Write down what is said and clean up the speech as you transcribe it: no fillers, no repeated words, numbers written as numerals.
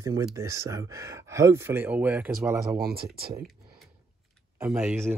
With this, so hopefully it'll work as well as I want it to. Amazing.